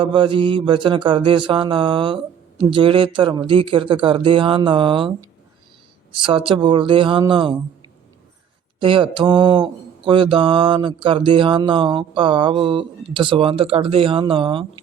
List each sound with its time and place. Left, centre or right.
0.0 s mantra: centre
6.1 s mantra: centre
8.8 s mantra: centre